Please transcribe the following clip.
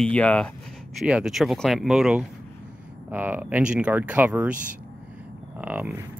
The triple clamp moto engine guard covers.